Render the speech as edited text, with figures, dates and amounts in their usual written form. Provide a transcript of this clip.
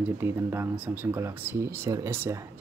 Jadi tentang Samsung Galaxy Series S ya.